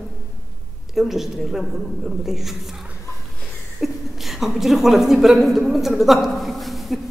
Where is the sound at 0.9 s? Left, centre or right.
Centre.